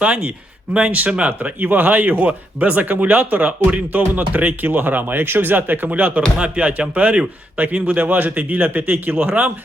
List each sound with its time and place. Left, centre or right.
0.0 s speech: right